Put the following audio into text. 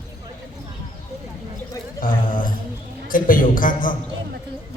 ขึ้นไปอยู่ข้างห้อง